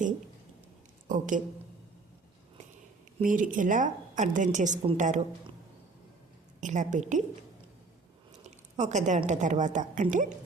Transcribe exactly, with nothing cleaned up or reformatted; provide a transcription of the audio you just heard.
Okay, మీరు ఎలా అర్థం చేసుకుంటారో ఇలా పెట్టి ఒక గంట తర్వాత అంటే.